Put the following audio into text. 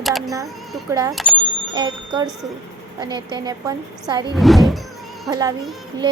બદામના ટુકડા એડ કરશું અને તેને પણ સારી રીતે હલાવી.